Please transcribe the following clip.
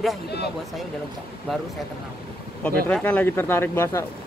Udah itu mah buat saya udah lega, baru saya tenang. Pak Petra kan lagi tertarik bahasa.